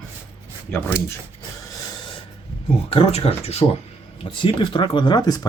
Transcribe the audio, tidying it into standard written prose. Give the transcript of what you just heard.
Я про інше. О, коротше кажучи, що? Оці 1,5 квадрати.